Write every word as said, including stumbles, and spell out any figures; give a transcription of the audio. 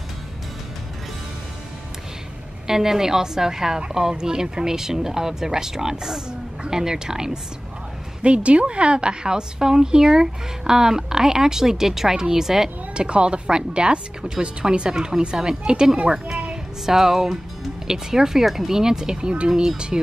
And then they also have all the information of the restaurants and their times. They do have a house phone here. Um, I actually did try to use it to call the front desk, which was twenty-seven twenty-seven. It didn't work. So it's here for your convenience if you do need to.